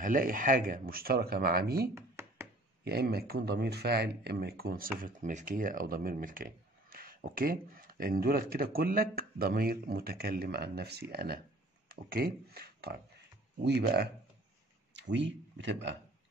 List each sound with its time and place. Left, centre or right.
0.0 s speech: right
2.0 s a sound: centre
2.8 s speech: right